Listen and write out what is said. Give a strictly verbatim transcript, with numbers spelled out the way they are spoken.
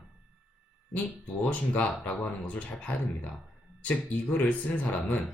무엇인가 라고 하는 것을 잘 봐야 됩니다. 즉, 이 글을 쓴 사람은